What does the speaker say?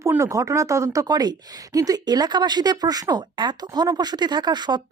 সম্পূর্ণ ঘটনা তদন্ত করে। কিন্তু এলাকাবাসীদের প্রশ্ন, এত ঘনবসতি থাকা সত্ত্বেও।